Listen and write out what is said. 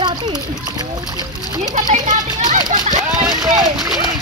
Yung sa turn natin, ay, sa taas.